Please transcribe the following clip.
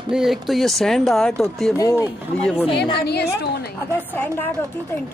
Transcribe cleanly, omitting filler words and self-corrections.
नहीं, एक तो ये सैंड आर्ट होती है, वो नहीं, ये वो नहीं है। स्टोन है। अगर सैंड आर्ट होती तो।